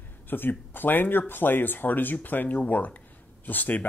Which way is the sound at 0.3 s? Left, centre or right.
Left.